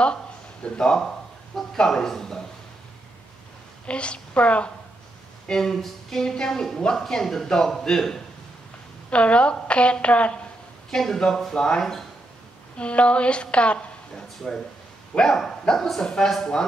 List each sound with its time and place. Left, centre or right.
0.0 s a sound: left
1.8 s speech: centre
3.8 s a woman's voice: left
5.5 s speech: centre
6.2 s speech: centre
9.1 s a woman's voice: left
10.9 s a woman's voice: centre; by 13.8 s left
14.1 s speech: centre
15.1 s a woman's voice: left